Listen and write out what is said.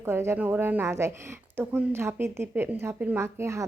করে যেন ওরা না যায়। তখন ঝাঁপির মাকে হাত।